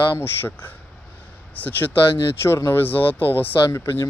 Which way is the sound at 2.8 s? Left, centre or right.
Left.